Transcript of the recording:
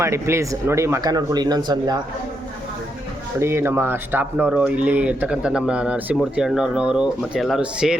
ಮಾಡಿ ಪ್ಲೀಸ್. ನೋಡಿ, ಮಕ ನೋಡ್ಕೊಳ್ಳಿ ಇನ್ನೊಂದು ಸಲ. ನೋಡಿ, ನಮ್ಮ ಸ್ಟಾಫ್ನವರು, ಇಲ್ಲಿ ಇರ್ತಕ್ಕಂಥ ನಮ್ಮ ನರಸಿಂಹಮೂರ್ತಿ ಅಣ್ಣವ್ರನವರು ಮತ್ತು ಎಲ್ಲರೂ ಸೇರಿ.